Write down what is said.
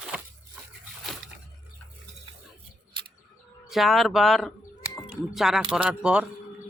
চারবার চারা করার পর।